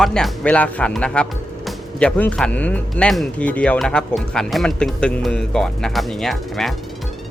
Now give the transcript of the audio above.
อตเนี่ยเวลาขันนะครับ อย่าเพิ่งขันแน่นทีเดียวนะครับ ผมขันให้มันตึงๆมือก่อนนะครับ อย่างเงี้ยเห็นไหม